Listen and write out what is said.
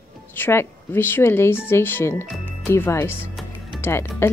Track visualization device that